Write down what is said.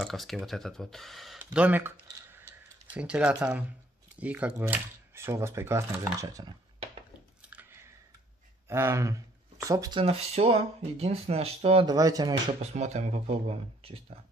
Вот этот вот домик с вентилятором. И как бы все у вас прекрасно и замечательно. Собственно, все. Единственное, что давайте мы еще посмотрим и попробуем чисто.